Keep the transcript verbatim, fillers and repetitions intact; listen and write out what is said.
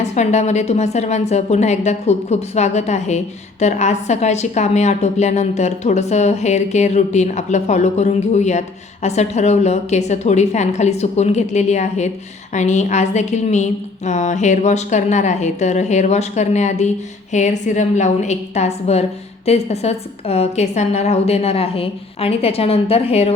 फंडामध्ये तुम्हा सर्वांचं पुन्हा एकदा खूप खूप स्वागत आहे. तर आज सकाळची कामे आटोपल्यानंतर थोडंसं hair care routine आपलं फॉलो करून घेऊयात असं ठरवलं. केस थोडी फॅनखाली सुकून घेतलेली आहेत आणि आज देखील मी हेअर वॉश करणार आहे. तर हेअर वॉश करण्याआधी हेअर सिरम लावून एक तासभर ते तसंच केसांना राहू देणार आहे आणि त्याच्यानंतर हेअर.